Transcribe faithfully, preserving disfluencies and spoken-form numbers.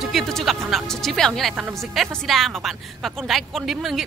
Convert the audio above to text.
Kim tôi chưa gặp thằng nào chí phèo như này, thằng nào dịch ết và sida mà bạn và con gái con điếm nghiện.